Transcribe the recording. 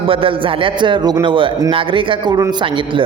बदल झाल्याचं रुग्ण व नागरिकांकडून सांगितलं.